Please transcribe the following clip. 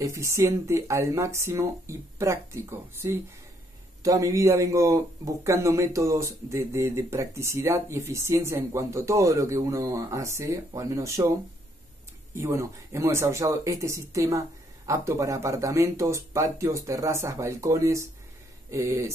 Eficiente al máximo y práctico, ¿sí? Toda mi vida vengo buscando métodos de practicidad y eficiencia en cuanto a todo lo que uno hace, o al menos yo. Y bueno, hemos desarrollado este sistema apto para apartamentos, patios, terrazas, balcones.